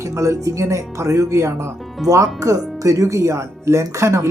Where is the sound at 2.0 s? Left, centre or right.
Right.